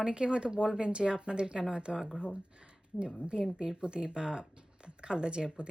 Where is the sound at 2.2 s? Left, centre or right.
Right.